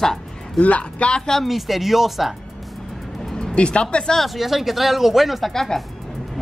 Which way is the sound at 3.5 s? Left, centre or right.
Left.